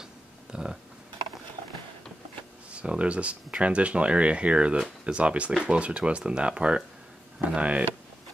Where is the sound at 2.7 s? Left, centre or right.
Centre.